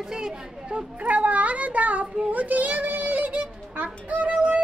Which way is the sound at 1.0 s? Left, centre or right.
Right.